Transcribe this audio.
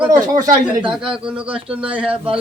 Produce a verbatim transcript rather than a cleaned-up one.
কোনো সমস্যা হয়েছে নাকি? টাকার কোনো কষ্ট নাই, হ্যাঁ ভালো।